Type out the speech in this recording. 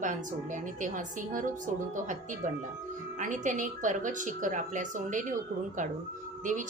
बाण सोडले आणि तेव्हा सिंहरूप सोडून तो हत्ती बनला आणि त्याने एक पर्वत शिखर आपल्या सोंडेने उखडून काढून देवीच्या.